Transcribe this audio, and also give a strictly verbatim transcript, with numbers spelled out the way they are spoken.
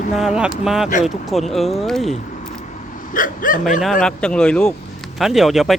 น่ารักมากเลยทุกคนเอ้ย ทำไมน่ารักจังเลยลูกงั้นเดี๋ยวเดี๋ยวไป